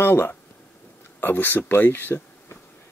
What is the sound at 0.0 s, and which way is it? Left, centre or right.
Speech, left.